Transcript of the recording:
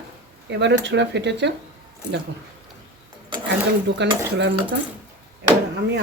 এবারে ছোলা ফেটেছে, দেখো একদম দোকানের ছোলার মতো। এবার আমি।